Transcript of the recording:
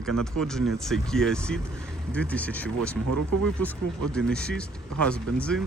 Надходження — це Kia Ceed 2008 року випуску, 1,6, газ, бензин.